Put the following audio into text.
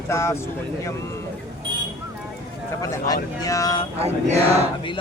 శూన్యం చెప్పండి. అన్య.